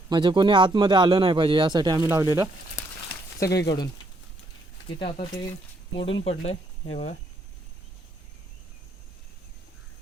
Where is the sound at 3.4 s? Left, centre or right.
Left.